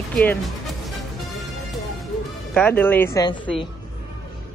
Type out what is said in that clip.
Kin. Tá delícia em si.